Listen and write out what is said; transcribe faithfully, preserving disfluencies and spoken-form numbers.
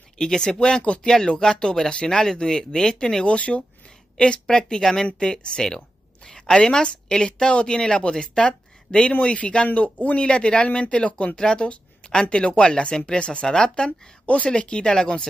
Y que se puedan costear los gastos operacionales de, de este negocio es prácticamente cero. Además, el Estado tiene la potestad de ir modificando unilateralmente los contratos, ante lo cual las empresas se adaptan o se les quita la concesión.